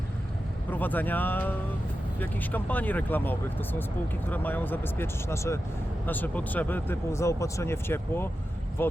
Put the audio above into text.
Prowadzenia jakichś kampanii reklamowych. To są spółki, które mają zabezpieczyć nasze potrzeby typu zaopatrzenie w ciepło, wodę.